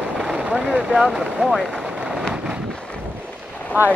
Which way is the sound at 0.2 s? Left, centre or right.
Right.